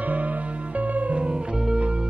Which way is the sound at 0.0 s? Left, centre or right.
Right.